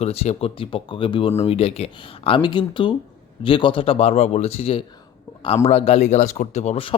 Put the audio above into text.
করেছি কর্তৃপক্ষকে, বিভিন্ন মিডিয়াকে। আমি কিন্তু যে কথাটা বারবার বলেছি যে আমরা গালিগালাজ করতে পারবো, সব।